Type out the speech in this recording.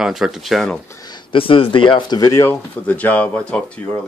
Contractor Channel. This is the after video for the job I talked to you earlier.